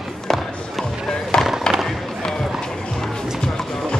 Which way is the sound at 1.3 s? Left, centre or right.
Left.